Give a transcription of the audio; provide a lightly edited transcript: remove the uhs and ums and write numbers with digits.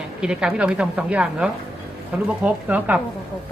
กิจกรรมที่เรามีทำสองอย่างเนาะทำลูกประคบเนาะกับ